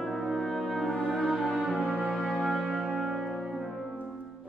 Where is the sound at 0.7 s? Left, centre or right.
Centre.